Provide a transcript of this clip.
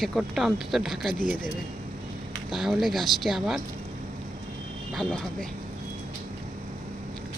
শেকড়টা অন্তত ঢাকা দিয়ে দেবেন, তাহলে গাছটি আবার ভালো হবে।